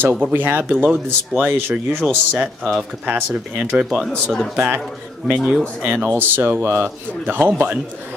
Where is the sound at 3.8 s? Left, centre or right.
Centre.